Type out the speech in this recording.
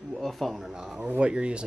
a phone or not, or what you're using.